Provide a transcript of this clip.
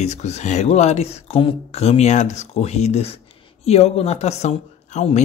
Físicos regulares, como caminhadas, corridas, yoga ou natação, aumentam.